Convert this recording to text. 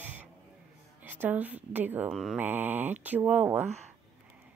Estados, digo, Chihuahua.